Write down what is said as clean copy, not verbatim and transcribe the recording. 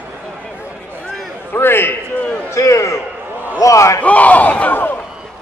3, 2, 1.